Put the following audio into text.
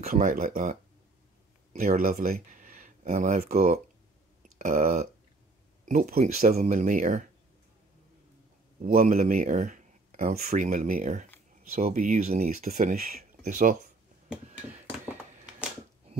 Come out like that. They are lovely. And I've got 0.7 millimeter, 1 millimeter and 3 millimeter. So I'll be using these to finish this off.